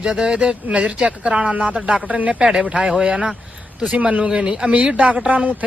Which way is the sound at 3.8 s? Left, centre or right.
Right.